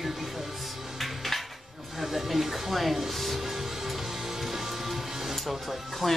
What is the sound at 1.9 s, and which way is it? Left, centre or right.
Speech, centre.